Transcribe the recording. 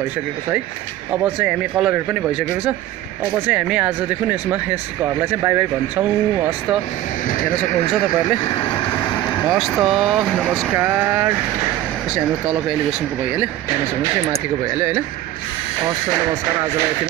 भइसकेको छ है। अब चाहिँ हामी कलरहरू पनि भइसकेको छ। अब चाहिँ हामी आजदेखि यसमा यस घरलाई चाहिँ बाई बाई भन्छौँ। हस् त, हेर्न सक्नुहुन्छ तपाईँहरूले। हस् त, नमस्कार। त्यसै हाम्रो तलको एलिभेसनको भइहाल्यो, हेर्न सक्नुहुन्छ, माथिको भइहाल्यो होइन। हस् त, नमस्कार। आजलाई यति।